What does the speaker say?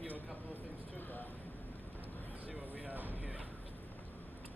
You a couple of things too, Bob. Let's see what we have in here.